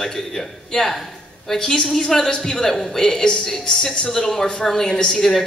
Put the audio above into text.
Like, yeah. Yeah. Like he's one of those people that sits a little more firmly in the seat of their